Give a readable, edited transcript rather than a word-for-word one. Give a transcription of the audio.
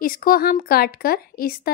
इसको हम काट कर इस तरह।